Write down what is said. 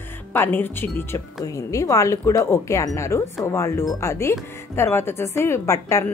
Paneer chilli చెప్పుకుంది. వాళ్ళు కూడా okay అన్నారు. సో వాళ్ళు అది తర్వాత వచ్చేసి బట్టర్.